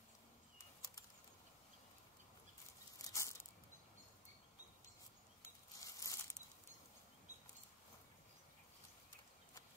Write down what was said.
(no speech)